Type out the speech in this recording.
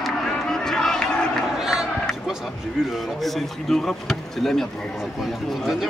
C'est quoi ça? J'ai vu le. C'est un truc de rap. C'est de la merde.